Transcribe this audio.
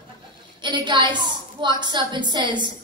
And a guy walks up and says,